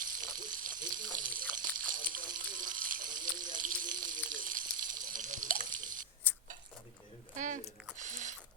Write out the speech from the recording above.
Hı.